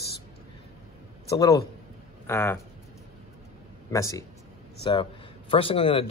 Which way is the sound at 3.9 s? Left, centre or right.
Centre.